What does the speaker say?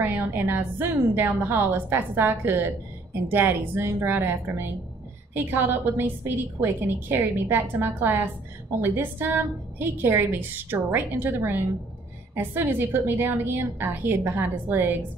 Around and I zoomed down the hall as fast as I could, and Daddy zoomed right after me. He caught up with me speedy quick and he carried me back to my class, only this time he carried me straight into the room. As soon as he put me down again, I hid behind his legs.